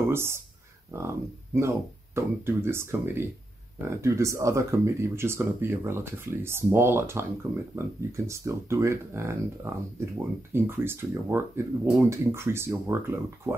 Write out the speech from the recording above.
No, don't do this committee. Do this other committee, which is going to be a relatively smaller time commitment. You can still do it, and it won't increase to your work. It won't increase your workload quite.